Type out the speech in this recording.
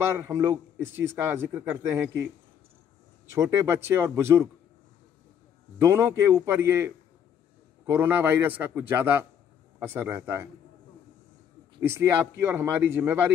बार हम लोग इस चीज़ का जिक्र करते हैं कि छोटे बच्चे और बुज़ुर्ग दोनों के ऊपर ये कोरोना वायरस का कुछ ज़्यादा असर रहता है, इसलिए आपकी और हमारी जिम्मेवारी।